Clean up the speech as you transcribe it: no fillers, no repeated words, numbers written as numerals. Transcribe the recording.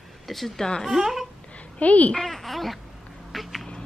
This is done. Hey.